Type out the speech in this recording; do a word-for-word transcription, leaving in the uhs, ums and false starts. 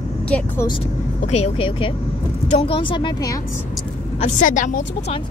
Get close to... Okay, okay, okay. Don't go inside my pants. I've said that multiple times.